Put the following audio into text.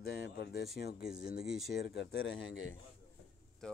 परदेसियों की ज़िंदगी शेयर करते रहेंगे। तो।